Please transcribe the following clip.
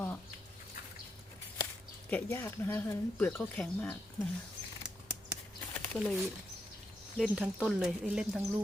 แกะยากนะคะเปลือกเขาแข็งมากนะคะ ก็เลย เล่นทั้งต้นเลยเล่นทั้งลูก